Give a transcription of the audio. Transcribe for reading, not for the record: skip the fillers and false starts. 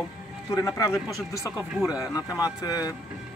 Który naprawdę poszedł wysoko w górę na temat.